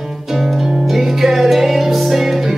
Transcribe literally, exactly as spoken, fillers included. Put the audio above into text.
Me querendo sempre.